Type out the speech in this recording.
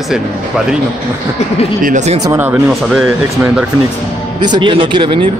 Es el padrino. Y la siguiente semana venimos a ver X-Men Dark Phoenix. Dice que no quiere venir.